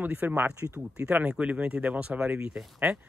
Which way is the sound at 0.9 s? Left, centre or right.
Right.